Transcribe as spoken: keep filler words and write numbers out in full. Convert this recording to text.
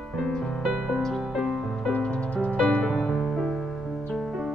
(no speech)